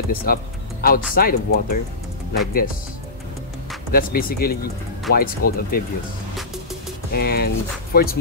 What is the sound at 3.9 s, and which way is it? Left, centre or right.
Speech, left.